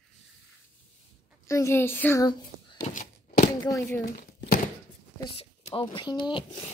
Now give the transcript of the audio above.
Okay, so I'm going to just open it.